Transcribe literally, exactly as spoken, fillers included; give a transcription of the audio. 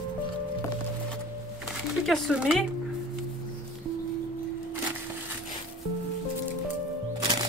Plus qu'à semer.